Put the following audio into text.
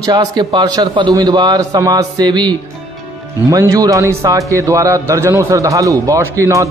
49 के पार्षद पद उम्मीदवार समाज सेवी मंजू रानी शाह के द्वारा दर्जनों श्रद्धालु बासुकीनाथ